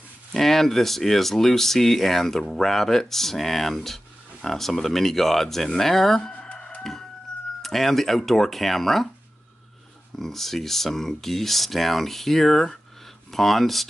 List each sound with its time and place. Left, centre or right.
0.3 s speech: centre
6.4 s chicken: left
6.8 s chicken: centre
7.6 s speech: centre
10.1 s speech: centre